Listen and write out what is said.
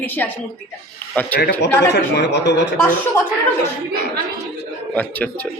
ভেসে আসে মূর্তিটা। আচ্ছা। এটা কত বছর, মানে কত বছর? 500 বছরেরও বেশি। আচ্ছা আচ্ছা।